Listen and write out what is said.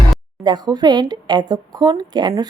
দেখো ফ্রেন্ড, এতক্ষণ কেন?